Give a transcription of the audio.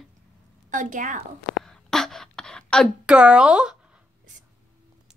A gal. A girl?